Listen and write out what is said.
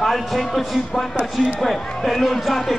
Al 155 dell'Olgiate.